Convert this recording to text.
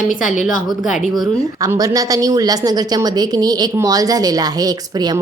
आम्ही चाललेलो आहोत गाडीवरून. अंबरनाथ आणि उल्हासनगरच्या मध्ये की नाही एक मॉल झालेला आहे, एक्सप्रिया.